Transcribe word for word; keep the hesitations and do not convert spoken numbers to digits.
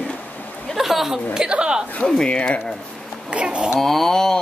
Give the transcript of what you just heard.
Get off! Get off! Come here. Oh.